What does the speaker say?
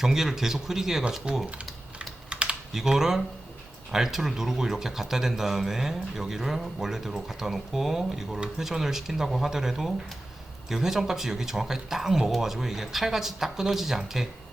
경계를 계속 흐리게 해가지고 이거를 Alt를 누르고 이렇게 갖다 댄 다음에 여기를 원래대로 갖다 놓고 이거를 회전을 시킨다고 하더라도 이게 회전값이 여기 정확하게 딱 먹어가지고 이게 칼같이 딱 끊어지지 않게.